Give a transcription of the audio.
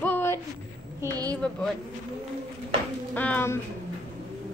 Bird. He's a bird.